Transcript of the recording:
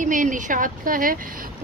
में निशात का है।